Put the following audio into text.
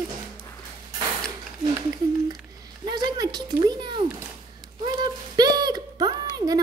And I was like Keith Lino. We're the big bind. And